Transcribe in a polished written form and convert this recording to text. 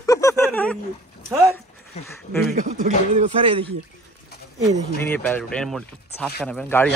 Sir देखिए, sir तो देखो सर, ये देखिए, ये देखिए। नहीं, ये पैर टूटे, साफ करना पड़ेगा गाड़ी।